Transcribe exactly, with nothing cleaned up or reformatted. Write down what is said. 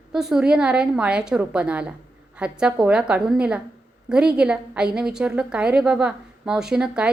तो सूर्यनारायण माळ्याच्या रूपानं आला. हातचा कोहळा काढून नेला. घरी गेला. आईनं विचारलं, काय रे बाबा, मावशीनं काय?